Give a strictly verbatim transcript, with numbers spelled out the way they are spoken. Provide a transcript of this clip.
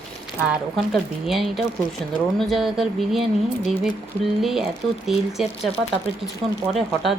আর ওখানকার বিরিয়ানিটাও খুব সুন্দর। অন্য জায়গাকার বিরিয়ানি দেখবে খুললেই এত তেল চ্যাপচ্যাপা, তারপরে কিছুক্ষণ পরে হঠাৎ।